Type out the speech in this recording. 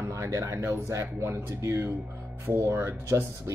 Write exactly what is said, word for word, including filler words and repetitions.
That I know Zack wanted to do for Justice League.